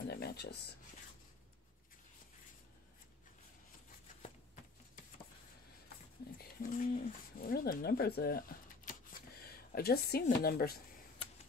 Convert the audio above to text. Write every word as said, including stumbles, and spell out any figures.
That matches. Okay, where are the numbers at? I just seen the numbers.